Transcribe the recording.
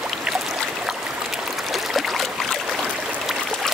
(no speech)